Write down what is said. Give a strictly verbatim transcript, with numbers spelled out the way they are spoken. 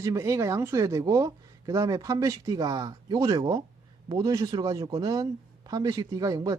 A가 양수여야 되고 그 다음에 판별식 D가 요거죠, 요거. 모든 실수를 가진 조건은 판별식 D가 영보다.